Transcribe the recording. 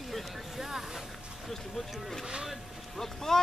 Kristen, what's your number? Let's play.